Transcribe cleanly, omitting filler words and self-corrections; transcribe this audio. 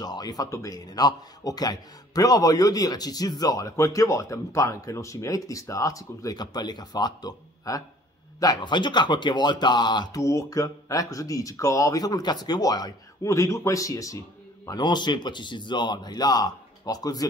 Hai fatto bene, no? Ok, però voglio dire, Chichizola, qualche volta un punk non si merita di starci con tutti i cappelli che ha fatto, eh? Dai, ma fai giocare qualche volta Turk, eh? Cosa dici? Covi, fai quel cazzo che vuoi, uno dei due qualsiasi, ma non sempre Chichizola, dai là, porco zio.